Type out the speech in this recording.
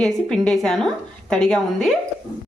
వేసి పిండేసాను, తడిగా ఉంది.